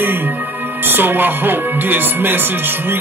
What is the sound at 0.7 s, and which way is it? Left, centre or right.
Speech, right.